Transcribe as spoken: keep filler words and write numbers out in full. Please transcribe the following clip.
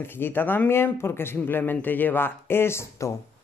Sencillita también, porque simplemente lleva esto.